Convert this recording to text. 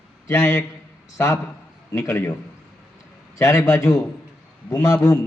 ત્યાં એક સાપ નીકળ્યો. ચારે બાજુ બૂમાબૂમ.